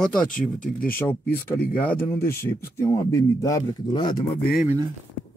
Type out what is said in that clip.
Rotativo, tem que deixar o pisca ligado, eu não deixei. Por isso que tem uma BMW aqui do lado, é uma BM, né?